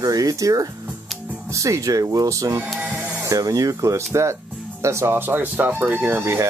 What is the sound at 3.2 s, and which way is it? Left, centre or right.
Speech, right.